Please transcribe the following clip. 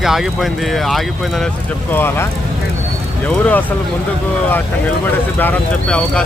ఆగిపోయింది అనేసి చెప్పుకోవాలా. ఎవరు అసలు ముందుకు అక్కడ నిలబడేసి బేరం చెప్పే అవకాశం.